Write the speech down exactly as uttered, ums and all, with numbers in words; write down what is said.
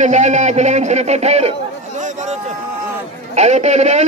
लाला गुलाम सिंह पठान आयो पहलवान।